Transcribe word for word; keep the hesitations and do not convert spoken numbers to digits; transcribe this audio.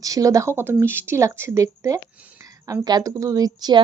ছিল। দেখো কত মিষ্টি লাগছে দেখতে। আমি কাতুকুতু দিচ্ছি।